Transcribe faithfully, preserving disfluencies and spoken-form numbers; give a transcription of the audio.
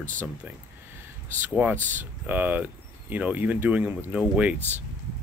Something. Squats, uh, you know, even doing them with no weights.